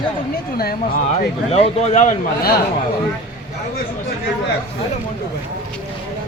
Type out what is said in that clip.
નીચું ના એમાં. હા, લવ તો જ આવે ને મારે. શું આવે?